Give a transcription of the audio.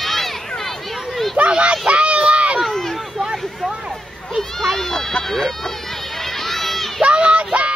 Come on, Caleb! Side to side. He's Caleb. Yep. Come on, Caleb!